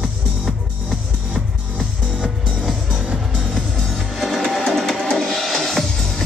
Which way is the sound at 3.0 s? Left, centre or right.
Centre.